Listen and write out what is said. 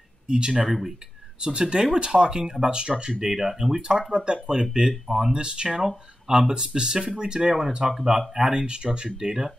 each and every week. So today we're talking about structured data, and we've talked about that quite a bit on this channel, but specifically today I want to talk about adding structured data.